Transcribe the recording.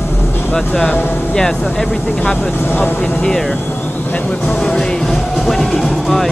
But yeah, so everything happens up in here, and we're probably 20 meters high.